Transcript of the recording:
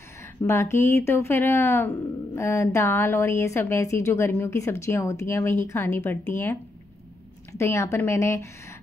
बाकी तो फिर दाल और ये सब वैसी जो गर्मियों की सब्जियां होती हैं वही खानी पड़ती हैं। तो यहाँ पर मैंने